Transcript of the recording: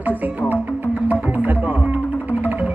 ชื่อสิงห์ทอง แล้วก็